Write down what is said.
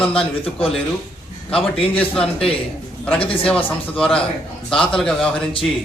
ఆనందాన్ని వెతుక్కోలేరు. కాబట్టి ఏం చేస్తున్నారంటే ప్రగతి సేవా సంస్థ ద్వారా దాతలుగా వ్యవహరించి.